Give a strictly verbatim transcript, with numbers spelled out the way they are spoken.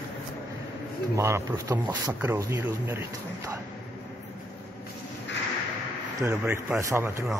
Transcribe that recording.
To má naprosto masakrózní rozměry. To, to je dobrých padesát metrů na.